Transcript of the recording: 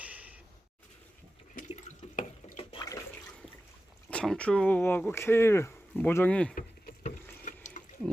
상추하고 케일 모종이.